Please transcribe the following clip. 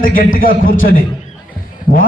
గట్టిగా కూర్చొని.